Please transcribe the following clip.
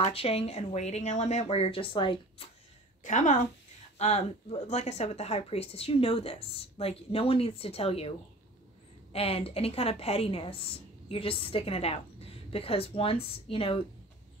Watching and waiting element where you're just like, come on. Like I said with the High Priestess, you know this. Like, no one needs to tell you. And any kind of pettiness, you're just sticking it out. Because once, you know,